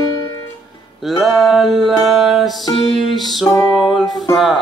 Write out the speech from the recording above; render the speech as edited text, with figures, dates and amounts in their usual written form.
La, la, si, sol, fa.